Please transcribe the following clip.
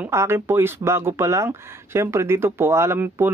Yung akin po is bago pa lang. Syempre dito po, alam po.